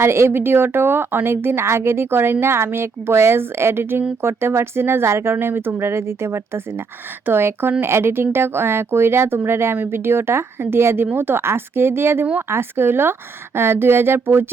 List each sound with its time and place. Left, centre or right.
0.0 s speech: right